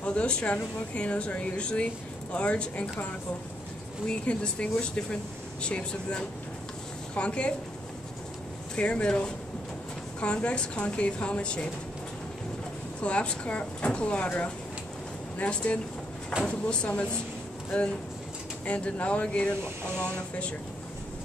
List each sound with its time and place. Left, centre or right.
0.0 s speech: left
4.1 s speech: left
8.7 s speech: left
13.0 s speech: left
18.7 s speech: left